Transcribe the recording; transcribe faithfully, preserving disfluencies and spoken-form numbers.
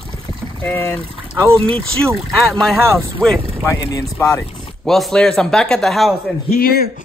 And I will meet you at my house with my Indian Spotties. Well, Slayers, I'm back at the house, and here